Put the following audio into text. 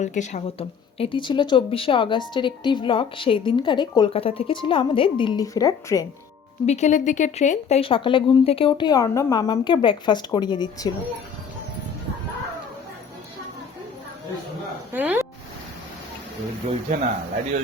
সকলকে স্বাগতম। এটি ছিল 24শে অগাস্টের একটি ভ্লগ। সেই দিনকারে কলকাতা থেকে ছিল আমাদের দিল্লি ফেরার ট্রেন। বিকেলের দিকে ট্রেন, তাই সকালে ঘুম থেকে উঠেই অর্ণব মামামকে ব্রেকফাস্ট করিয়ে দিচ্ছিল। জ্বলছে না লাইট।